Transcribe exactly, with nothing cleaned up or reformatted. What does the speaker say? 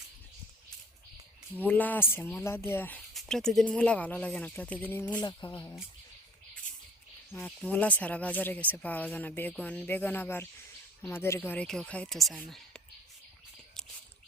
মূলা আছে, মূলা দিয়ে প্রতিদিন মূলা ভালো লাগে না, প্রতিদিনই মূলা খাওয়া হয়। আর মূলা ছাড়া বাজারে গেছে পাওয়া যায় না। বেগুন, বেগুন আবার আমাদের ঘরে কেউ খাইতে চায় না।